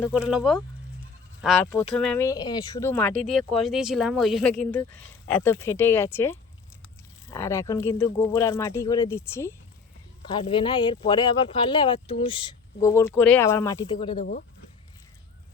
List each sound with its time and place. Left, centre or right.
0.0 s speech: centre
1.6 s speech: centre
14.2 s speech: left